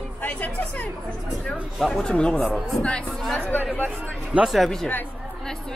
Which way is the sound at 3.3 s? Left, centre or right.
Left.